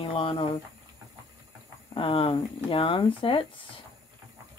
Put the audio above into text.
Line of yarn sets.